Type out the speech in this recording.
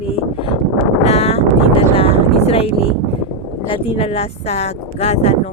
Na dinala, Israeli, na dinala sa Gaza.